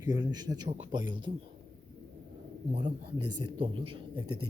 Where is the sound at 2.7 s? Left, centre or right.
Right.